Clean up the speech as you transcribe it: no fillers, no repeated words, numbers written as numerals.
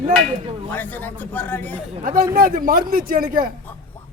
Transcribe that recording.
மனசு நினைச்சு பாடுறாடி. அதான் என்ன அது மறந்துச்சு எனக்கு.